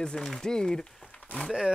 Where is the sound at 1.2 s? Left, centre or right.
Left.